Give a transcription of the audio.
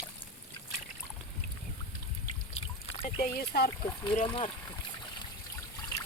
ते सारखंच उऱ्या मारतच.